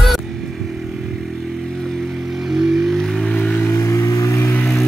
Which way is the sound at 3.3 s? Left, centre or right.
Left.